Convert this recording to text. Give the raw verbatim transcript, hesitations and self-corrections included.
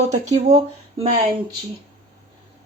Отакі во менші.